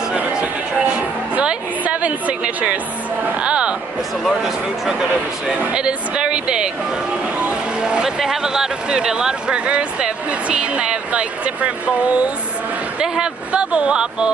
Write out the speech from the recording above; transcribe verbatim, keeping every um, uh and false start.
Seven signatures. What? Seven signatures. Oh. It's the largest food truck I've ever seen. It is very big. But they have a lot of food, a lot of burgers. They have poutine, they have like different bowls. They have bubble waffles.